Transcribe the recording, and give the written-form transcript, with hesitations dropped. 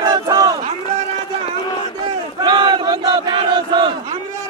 हाम्रो राजा हाम्रो देश प्राणभन्दा प्यारो छ। हाम्रो।